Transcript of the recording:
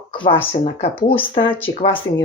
Квашена капуста чи квашені.